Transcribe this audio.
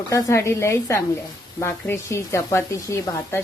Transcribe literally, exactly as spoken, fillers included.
पोटासाठी लई चांगले आहे. भाकरीशी, चपातीशी, भाताशी.